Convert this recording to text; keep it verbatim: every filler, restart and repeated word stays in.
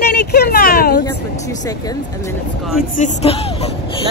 Then it came out. Here for two seconds and then it's gone. It's just gone.